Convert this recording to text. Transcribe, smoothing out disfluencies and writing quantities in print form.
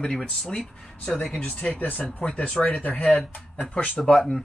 Somebody would sleep, so they can just take this and point this right at their head and push the button.